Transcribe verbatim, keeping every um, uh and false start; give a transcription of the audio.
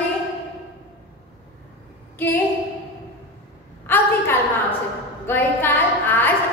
કે આવતીકાલમાં આવશે? ગઈકાલ, આજ.